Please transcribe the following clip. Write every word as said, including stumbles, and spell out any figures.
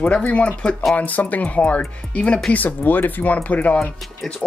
Whatever you want to put on something hard, even a piece of wood if you want to put it on, it's